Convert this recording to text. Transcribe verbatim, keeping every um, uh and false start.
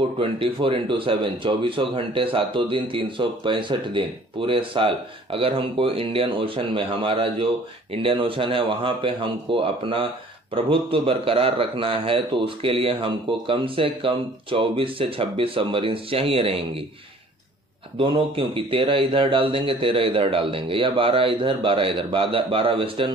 Twenty four into seven, चौबीसों घंटे, सातों दिन, तीन सौ पैंसठ दिन, पूरे साल अगर हमको इंडियन ओशन में, हमारा जो इंडियन ओशन है वहाँ पे हमको अपना प्रभुत्व बरकरार रखना है तो उसके लिए हमको कम से कम चौबीस से छब्बीस सबमरीन्स चाहिए रहेंगी दोनों, क्योंकि तेरह इधर डाल देंगे, तेरह इधर डाल देंगे, या बारह इधर बारह इधर, बारह वेस्टर्न।